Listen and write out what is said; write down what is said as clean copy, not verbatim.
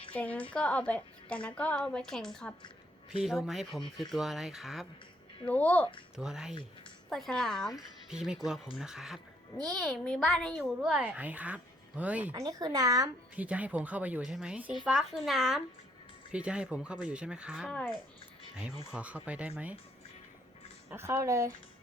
จากนั้นก็เอาไปแข่งครับ พี่รู้ไหมผมคือตัวอะไรครับ รู้ ตัวอะไร ปลาฉลาม พี่ไม่กลัวผมนะครับ นี่มีบ้านให้อยู่ด้วย ไหนครับ เฮ้ย อันนี้คือน้ พี่จะให้ผมเข้าไปอยู่ใช่ไหม ำสีฟ้าคือน้ พี่จะให้ผมเข้าไปอยู่ใช่ไหมครับ ำใช่ ไหนผมขอเข้าไปได้ไหม เอาเข้าเลย